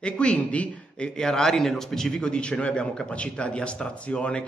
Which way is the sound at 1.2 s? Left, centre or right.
Centre.